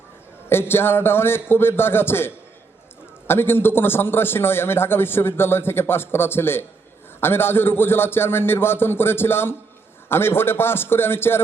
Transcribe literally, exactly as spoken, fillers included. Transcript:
এই চেহারাটা অনেক কোপের দাগ আছে। আমি কিন্তু কোনো সন্ত্রাসী নই, আমি ঢাকা বিশ্ববিদ্যালয় থেকে পাশ করা ছেলে। আমি রাজৈর উপজেলা চেয়ারম্যান নির্বাচন করেছিলাম, আমি ভোটে পাশ করে আমি চেয়ার।